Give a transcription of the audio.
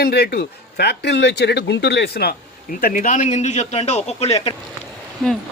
Rate ఫ్యాక్టరీలో ఇచ్చే rate గుంటూరులో ఇస్తున్నా. ఇంత నిదానంగా ఎందుకు చెప్తున్నా అంటే ఒక్కొక్కళ్ళు ఎక్కడ.